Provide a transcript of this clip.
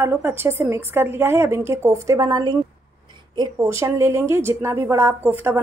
मसालों को अच्छे से मिक्स कर लिया है। अब इनके कोफ्ते बना लेंगे। एक पोर्शन ले लेंगे, जितना भी बड़ा आप कोफ्ता।